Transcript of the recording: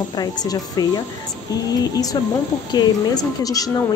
Praia que seja feia. E isso é bom porque mesmo que a gente não